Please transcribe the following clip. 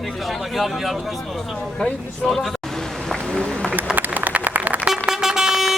Allah yardımcınız olsun. Kayıt dışı olan.